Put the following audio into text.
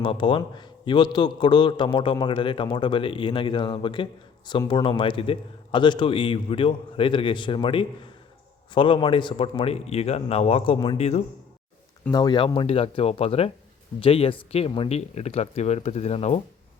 ನಿಮ್ಮ ಪವನ್. ಇವತ್ತು ಕಡೂರು ಟೊಮೊಟೊ ಮಾರ್ಕೆಟಲ್ಲಿ ಟೊಮೊಟೊ ಬೆಲೆ ಏನಾಗಿದೆ ಅನ್ನೋ ಬಗ್ಗೆ ಸಂಪೂರ್ಣ ಮಾಹಿತಿ ಇದೆ. ಆದಷ್ಟು ಈ ವಿಡಿಯೋ ರೈತರಿಗೆ ಶೇರ್ ಮಾಡಿ, ಫಾಲೋ ಮಾಡಿ, ಸಪೋರ್ಟ್ ಮಾಡಿ. ಈಗ ನಾವು ಹಾಕೋ ಮಂಡಿದು, ನಾವು ಯಾವ ಮಂಡಿದು ಹಾಕ್ತೀವಪ್ಪ ಅಂದರೆ JSK ಮಂಡಿ ರೇಟ್ಗೆ ಹಾಕ್ತೀವಿ ಪ್ರತಿದಿನ ನಾವು.